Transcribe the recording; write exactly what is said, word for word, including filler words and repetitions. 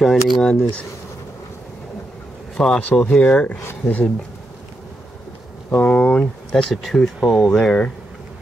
Shining on this fossil here. This is bone. That's a tooth hole there.